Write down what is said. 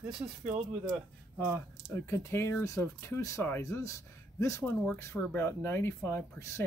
This is filled with containers of two sizes. This one works for about 95%.